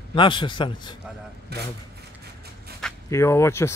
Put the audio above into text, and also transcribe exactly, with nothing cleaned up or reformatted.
Naše stanice. Pa da. Dobro. I ovo će